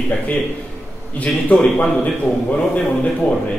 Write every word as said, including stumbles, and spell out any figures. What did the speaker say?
Che i genitori quando depongono devono deporre.